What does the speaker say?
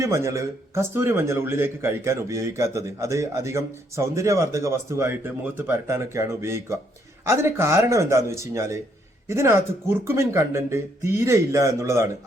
കസ്തൂരി മഞ്ഞൾ ഉള്ളിലേക്ക് കഴിക്കാൻ ഉപയോഗിക്കാത്തത്? അത് അധികം സൗന്ദര്യവർദ്ധക വസ്തുവായിട്ട് മുഖത്ത് പരട്ടാനൊക്കെയാണ് ഉപയോഗിക്കുക. അതിന് കാരണം എന്താന്ന് വെച്ച് കഴിഞ്ഞാൽ ഇതിനകത്ത് കുർക്കുമിൻ കണ്ടന്റ് തീരെ ഇല്ല എന്നുള്ളതാണ്.